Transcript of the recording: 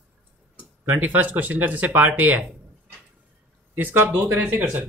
21st question का जैसे part A है, इसको आप दो तरह से कर सकते।